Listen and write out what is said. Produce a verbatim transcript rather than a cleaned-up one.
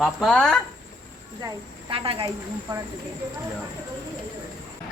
পাপা। যাই, tata guys, ঘুম পাড়াতে। যাও।